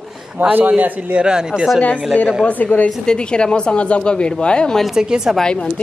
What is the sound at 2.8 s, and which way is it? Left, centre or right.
A woman's voice, centre.